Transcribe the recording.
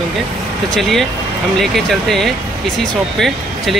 होंगे। तो चलिए हम लेके चलते हैं इसी शॉप पे। चलिए।